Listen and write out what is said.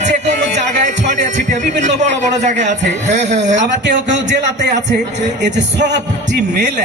যে কোনো জায়গায় ছড়িয়ে ছিটিয়ে বিভিন্ন বড় বড় জায়গায় আছে, হ্যাঁ, হ্যাঁ, হ্যাঁ। আবার কেউ কেউ জেলাতে আছে। এই যে সবটি মেলে।